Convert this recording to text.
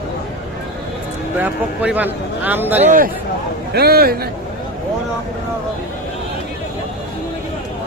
ব্যাপক পরিমাণ আমদানি হয়েছে।